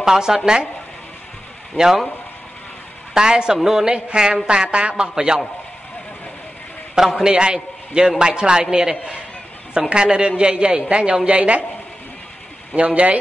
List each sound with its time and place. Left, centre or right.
0.0 s speech: centre
1.8 s speech: centre
3.2 s speech: centre
7.2 s a man's voice: centre
12.7 s a woman's voice: right